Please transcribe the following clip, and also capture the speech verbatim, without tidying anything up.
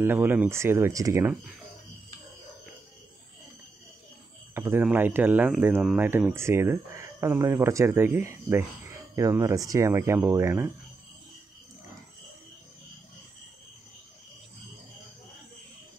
നല്ലപോലെ മിക്സ് ചെയ്ത് വെച്ചിരിക്കണം. അപ്പോൾ ഇത് നമ്മൾ ഐറ്റം എല്ലാം ഇത് നന്നായിട്ട് മിക്സ് ചെയ്ത് അപ്പോൾ നമ്മളിനി കുറച്ച് നേരത്തേക്ക് ദേ ഇതൊന്ന് റെസ്റ്റ് ചെയ്യാൻ വയ്ക്കാൻ പോവുകയാണ്.